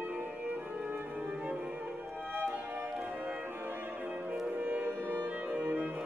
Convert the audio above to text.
(no speech)